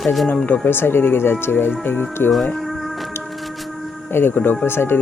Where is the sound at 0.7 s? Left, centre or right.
Left.